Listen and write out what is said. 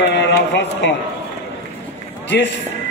First call. जिस।